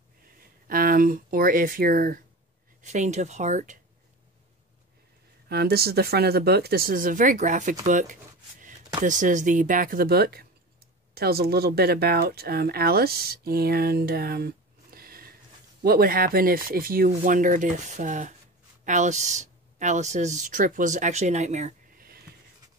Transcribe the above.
Or if you're faint of heart. This is the front of the book. This is a very graphic book. This is the back of the book. Tells a little bit about Alice and what would happen if you wondered if Alice's trip was actually a nightmare.